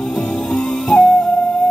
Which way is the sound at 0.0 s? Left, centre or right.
Centre.